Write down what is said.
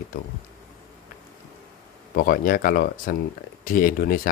Itu. Pokoknya kalau di Indonesia.